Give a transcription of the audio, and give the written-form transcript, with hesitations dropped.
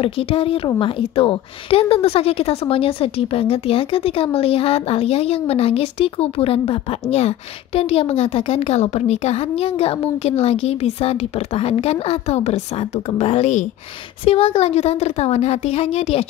Pergi dari rumah itu. Dan tentu saja kita semuanya sedih banget ya ketika melihat Alia yang menangis di kuburan bapaknya. Dan dia mengatakan kalau pernikahannya nggak mungkin lagi bisa dipertahankan atau bersatu kembali. Simak kelanjutan Tertawan Hati hanya di.